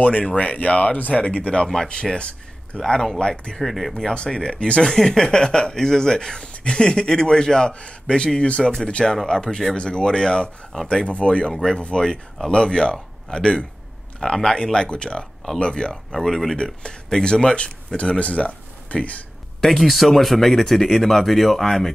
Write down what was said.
Morning rant, y'all. I just had to get that off my chest because I don't like to hear that when y'all say that. You see? You just say. Anyways, y'all, make sure you sub to the channel. I appreciate every single one of y'all. I'm thankful for you. I'm grateful for you. I love y'all. I do. I'm not in like with y'all. I love y'all. I really, really do. Thank you so much. Mental Healness is out. Peace. Thank you so much for making it to the end of my video. I am